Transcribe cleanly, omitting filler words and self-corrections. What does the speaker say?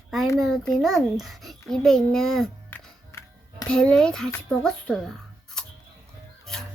마이멜로디는 입에 있는 배를 다시 먹었어요.